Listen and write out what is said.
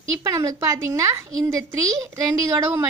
இப்போ நம்மளுக்கு பார்த்தீங்கன்னா இந்த 3 ரெண்டு இதோடவும்.